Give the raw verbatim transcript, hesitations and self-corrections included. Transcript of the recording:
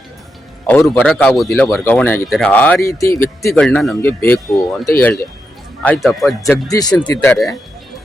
ಅವರು ಬರೋಕ್ಕಾಗೋದಿಲ್ಲ, ವರ್ಗಾವಣೆ ಆಗಿದ್ದಾರೆ. ಆ ರೀತಿ ವ್ಯಕ್ತಿಗಳನ್ನ ನಮಗೆ ಬೇಕು ಅಂತ ಹೇಳಿದೆ. ಆಯ್ತಪ್ಪ, ಜಗದೀಶ್ ಅಂತಿದ್ದಾರೆ.